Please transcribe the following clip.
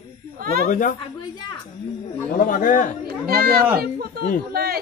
অলপ আগে যা। অলপ আগে।